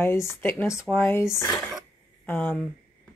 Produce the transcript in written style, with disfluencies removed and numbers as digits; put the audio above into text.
Thickness wise,